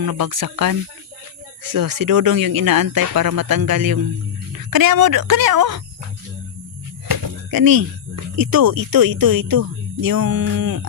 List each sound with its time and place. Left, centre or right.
0.0 s speech: right
7.1 s a sound: right
8.4 s speech: right